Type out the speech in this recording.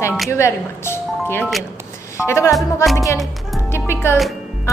Thank you very much කියලා කියනවා. එතකොට අපි මොකද්ද කියන්නේ? Typical.